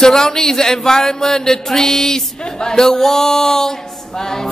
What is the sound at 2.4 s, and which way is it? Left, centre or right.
Speech, left.